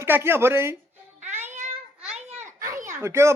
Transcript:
બટકા ક્યાં ભરે ઈ? આયા, આયા, આયા. કેવા?